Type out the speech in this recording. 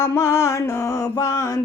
मान.